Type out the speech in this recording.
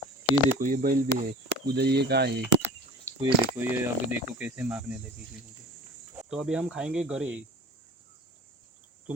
ये देखो, ये बैल भी है उधर, ये गाय है। तो ये देखो, ये अब देखो कैसे मारने लगेगी मुझे। तो अभी हम खाएंगे गरे।